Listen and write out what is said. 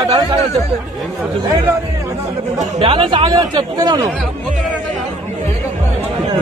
Balance ఆగదని చెప్తున్నాను.